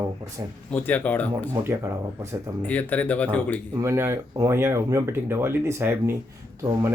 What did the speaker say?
પડશે. મોતિયા કાઢવા. મોતિયા કઢાવવા પડશે તમને. એ અત્યારે દવાથી ઓગળી ગઈ. મને હું અહીંયા હોમિયોપેથિક દવા લીધી સાહેબની, તો મને.